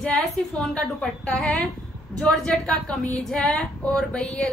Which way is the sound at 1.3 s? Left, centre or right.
Centre.